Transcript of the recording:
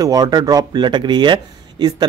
Water drop लटक रही है, इस तरह।